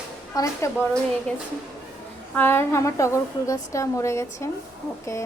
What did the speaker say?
অনেকটা বড় হয়ে গেছে। আর আমার টগর ফুল গাছটা মরে গেছে, ওকে।